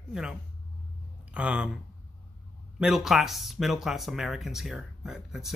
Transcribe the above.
You know, middle class Americans here. That's